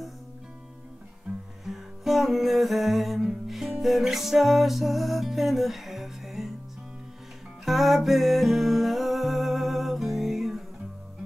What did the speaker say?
Longer than there be stars up in the heavens, I've been in love with you.